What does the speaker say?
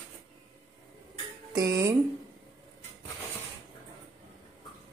3।